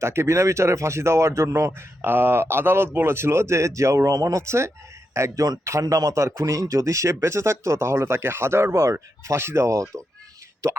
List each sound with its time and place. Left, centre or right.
0.0 s speech: right